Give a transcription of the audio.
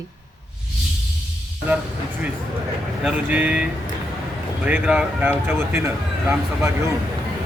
2025 या रोजी भये गावच्या वतीनं ग्रामसभा घेऊन.